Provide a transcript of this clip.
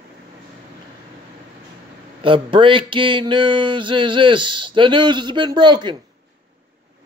The breaking news is this. The news has been broken.